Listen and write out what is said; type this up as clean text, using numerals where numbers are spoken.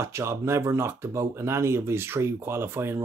Job, never knocked about in any of his 3 qualifying